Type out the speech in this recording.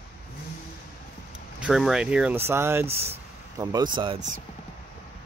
Trim right here on the sides, on both sides.